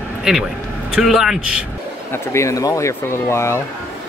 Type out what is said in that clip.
Anyway, to lunch! After being in the mall here for a little while,